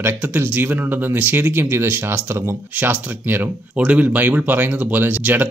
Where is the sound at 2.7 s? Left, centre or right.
Right.